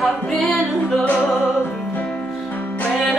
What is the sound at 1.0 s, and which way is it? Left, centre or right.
Music, left.